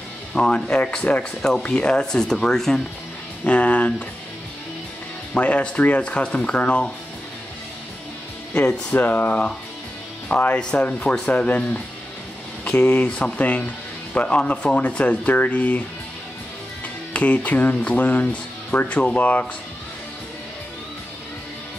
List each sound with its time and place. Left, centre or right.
0.3 s speech: centre
3.4 s speech: left
5.3 s speech: left
8.9 s speech: left
17.1 s speech: left